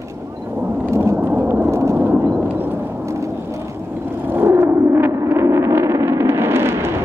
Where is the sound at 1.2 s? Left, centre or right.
Right.